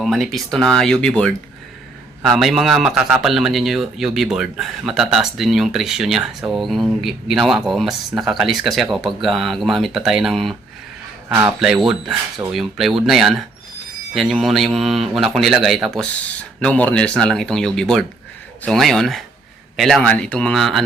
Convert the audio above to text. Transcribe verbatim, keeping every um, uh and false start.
Manipis to na U V board. Ah, may mga makakapal naman yung U V board, matataas din yung presyo niya. So ang ginawa ko, mas nakakalis kasi ako pag uh, gumamit pa tayo ng uh, plywood. So yung plywood na yan, yan yung muna yung una kong nilagay, tapos no more nails na lang itong U V board. So ngayon, kailangan itong mga